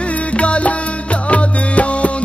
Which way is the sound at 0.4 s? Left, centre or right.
Left.